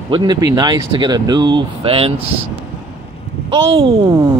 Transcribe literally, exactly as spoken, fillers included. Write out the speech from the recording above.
Wouldn't it be nice to get a new fence? Oh!